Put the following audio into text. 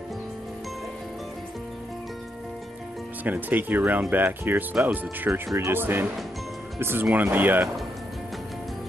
Just going to take you around back here. So that was the church we were just in. This is one of the